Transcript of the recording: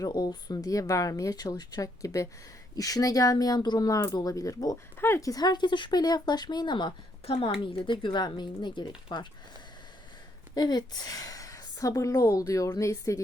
Olsun diye vermeye çalışacak gibi. İşine gelmeyen durumlar da olabilir. Bu herkese şüpheyle yaklaşmayın ama tamamıyla da güvenmeyin, ne gerek var. Evet, sabırlı ol diyor. Ne istediğini.